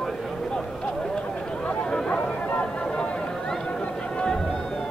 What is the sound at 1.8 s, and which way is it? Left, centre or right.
Chatter, centre.